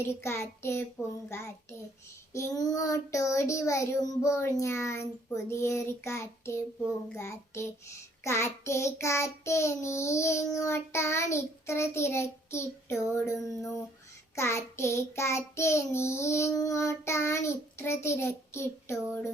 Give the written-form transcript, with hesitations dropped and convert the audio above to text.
ഒരു കാറ്റ് പൂങ്കാറ്റ് ഇങ്ങോട്ടോടി വരുമ്പോൾ ഞാൻ പുതിയൊരു കാറ്റ് പൂങ്കാറ്റ്. കാറ്റേ കാറ്റേ നീ എങ്ങോട്ടാണിത്ര തിരക്കിട്ടോടുന്നു? കാറ്റേ കാറ്റേ നീ എങ്ങോട്ടാണിത്ര തിരക്കിട്ടോടുന്നു?